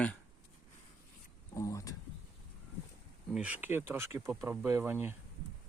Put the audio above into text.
От. Мішки трошки попробивані.